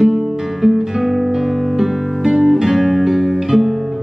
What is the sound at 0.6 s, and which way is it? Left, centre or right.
Music, centre.